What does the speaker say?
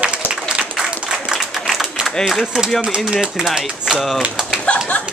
Hey, this will be on the internet tonight, so.